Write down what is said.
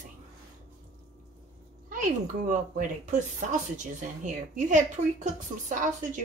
I even grew up where they put sausages in here. If you had pre-cooked some sausage,